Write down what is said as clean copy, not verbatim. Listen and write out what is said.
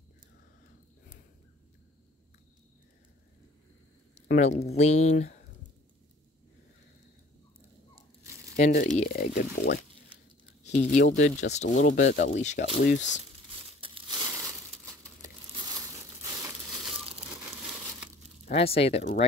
I'm going to lean into, yeah, good boy. He yielded just a little bit. That leash got loose. I say that right.